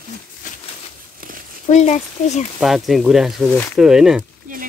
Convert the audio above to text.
Full जस्तै छ। पात चाहिँ गुराँसको जस्तो होइन।